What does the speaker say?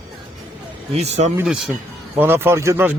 İyi sen bilirsin. Bana fark etmez.